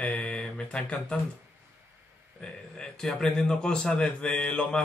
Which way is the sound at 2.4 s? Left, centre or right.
Centre.